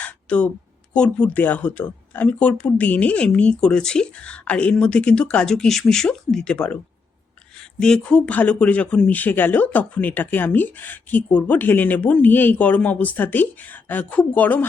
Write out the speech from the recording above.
তো কর্পূর দেওয়া হতো। আমি কর্পূর দিইনি, এমনিই করেছি। আর এর মধ্যে কিন্তু কাজু কিশমিশও দিতে পারো। দিয়ে খুব ভালো করে যখন মিশে গেল তখন এটাকে আমি কি করব, ঢেলে নেব। নিয়ে এই গরম অবস্থাতেই, খুব গরম।